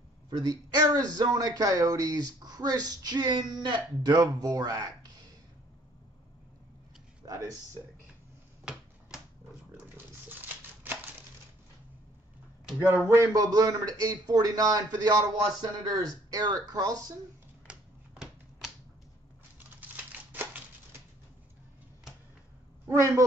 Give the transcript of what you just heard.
For the Arizona Coyotes, Christian Dvorak. That is sick. That is really, really sick. We've got a rainbow blue number to 849 for the Ottawa Senators, Erik Karlsson. Rainbow